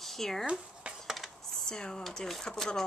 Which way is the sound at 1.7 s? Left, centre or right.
Centre.